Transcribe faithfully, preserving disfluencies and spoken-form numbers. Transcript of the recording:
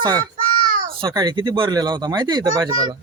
स- सकाळी किती भरलेला होता माहिती आहे इथं भाजीपाला.